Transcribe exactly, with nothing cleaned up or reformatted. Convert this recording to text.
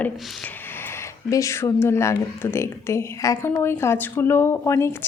বেশ সুন্দর লাগতো দেখতে। এখন ওই গাছগুলো অনেক।